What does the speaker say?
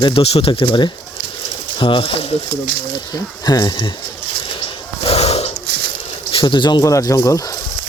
দস্যু থাকতে পারে। হ্যাঁ হ্যাঁ হ্যাঁ, শুধু জঙ্গল আর জঙ্গল।